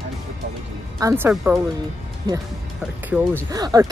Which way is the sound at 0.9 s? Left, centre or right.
Centre.